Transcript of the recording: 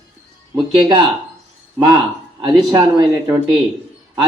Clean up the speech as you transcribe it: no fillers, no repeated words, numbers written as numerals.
ముఖ్యంగా మా అధిష్టానమైనటువంటి.